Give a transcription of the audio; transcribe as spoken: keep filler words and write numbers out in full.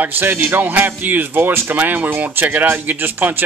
Like I said, you don't have to use voice command. We want to check it out. You can just punch